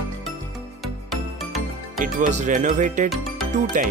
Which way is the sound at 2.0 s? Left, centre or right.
Right.